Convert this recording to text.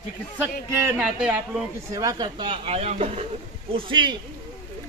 चिकित्सक के नाते आप लोगों की सेवा करता आया हूँ। उसी।